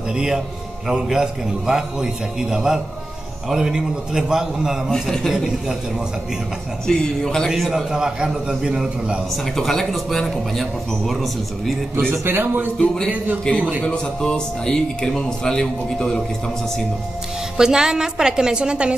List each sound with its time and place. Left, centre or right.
0.1 s a woman's voice: centre
4.8 s a man's voice: centre
6.9 s speech: centre
7.4 s a man's voice: centre
9.6 s a man's voice: centre
12.3 s speech: right
12.7 s speech: centre
13.6 s a man's voice: right
13.8 s speech: centre
17.6 s a woman's voice: centre